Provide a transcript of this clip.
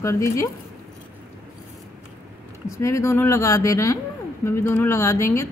कर दीजिए। इसमें भी दोनों लगा दे रहे हैं, इसमें भी दोनों लगा देंगे।